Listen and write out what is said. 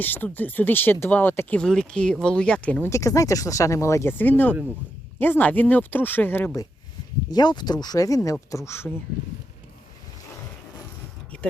Ж тут сюди ще два отакі великі валуя кинув. Він тільки знаєте, що Саша не молодець. Він не, я знаю, він не обтрушує гриби. Я обтрушую, а він не обтрушує. І